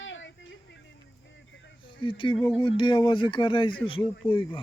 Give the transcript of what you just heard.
शेती बघून देवाचं करायचं सोपं आहे का?